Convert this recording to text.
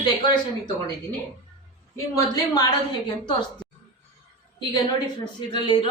ಡೆಕೋರೇಷನ್ಗೆ ತೊಗೊಂಡಿದ್ದೀನಿ. ಈಗ ಮೊದಲಿಗೆ ಮಾಡೋದು ಹೇಗೆ ಅಂತ ತೋರಿಸ್ತೀನಿ. ಈಗ ನೋಡಿ ಫ್ರೆಂಡ್ಸ್, ಇದರಲ್ಲಿರೋ.